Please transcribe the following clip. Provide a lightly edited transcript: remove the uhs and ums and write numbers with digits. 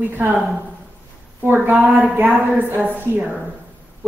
We come, for God gathers us here.